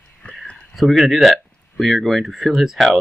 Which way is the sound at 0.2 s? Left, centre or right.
Left.